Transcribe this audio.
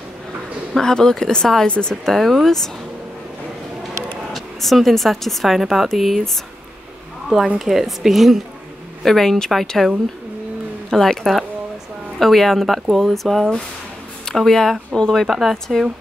Might have a look at the sizes of those. Something satisfying about these blankets being arranged by tone. I like that. Oh yeah, on the back wall as well. Oh yeah, all the way back there too.